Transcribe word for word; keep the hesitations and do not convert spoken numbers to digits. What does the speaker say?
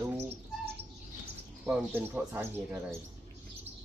รู้ ว่ามันเป็นเพราะสาเหตุอะไร